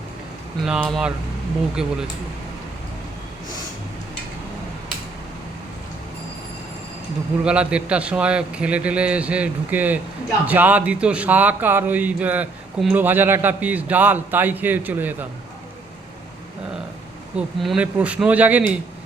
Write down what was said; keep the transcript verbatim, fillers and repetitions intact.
না আমার বউকে বলেছি। দুপুরবেলা দেড়টার সময় খেলে টেলে এসে ঢুকে যা দিত শাক আর ওই কুমড়ো ভাজার একটা পিস ডাল, তাই খেয়ে চলে যেতাম। হ্যাঁ, খুব মনে প্রশ্নও জাগেনি।